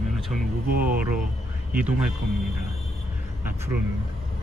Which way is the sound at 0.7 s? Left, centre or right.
Right.